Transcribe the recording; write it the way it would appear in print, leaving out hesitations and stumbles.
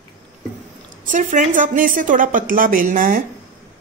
सिर्फ फ्रेंड्स आपने इसे थोड़ा पतला बेलना है।